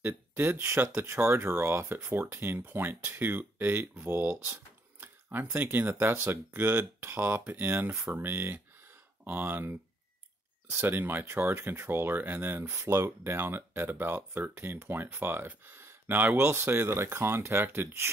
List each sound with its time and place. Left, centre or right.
0.0 s speech: right
16.4 s speech: right